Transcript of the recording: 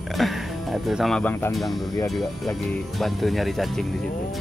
Nah, itu sama Bang Tanggang tuh, dia juga lagi bantu nyari cacing di situ.